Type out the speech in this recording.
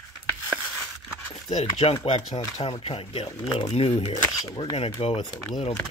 Instead of junk wax on the time, we're trying to get a little new here. So we're going to go with a little